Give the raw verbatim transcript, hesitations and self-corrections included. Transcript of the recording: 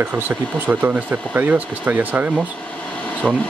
Dejar sus equipos, sobre todo en esta época de lluvias, que está, ya sabemos, son.